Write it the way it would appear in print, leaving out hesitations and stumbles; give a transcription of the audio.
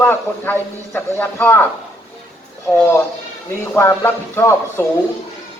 ว่าคนไทยมีศักยภาพ พอมีความรับผิดชอบสูง